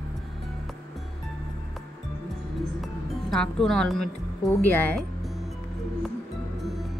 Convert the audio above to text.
Dark tone almost हो गया है।